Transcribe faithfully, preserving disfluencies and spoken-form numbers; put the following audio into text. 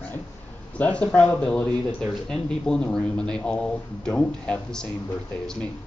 Right? So that's the probability that there's n people in the room and they all don't have the same birthday as me.